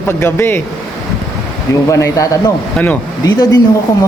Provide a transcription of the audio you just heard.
Paggabi. Di mo ba naitatanong? Ano? Dito din ako.